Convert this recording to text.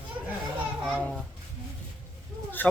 হ্যাঁ।